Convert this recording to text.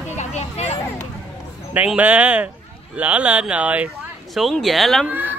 Đang mê, lỡ lên rồi, xuống dễ lắm.